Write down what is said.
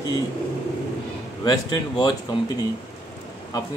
की west and watch company अपने।